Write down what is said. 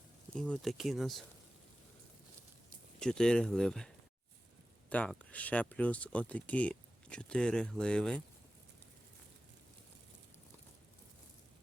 І отакі у нас 4 гливи. Так, ще плюс отакі 4 гливи.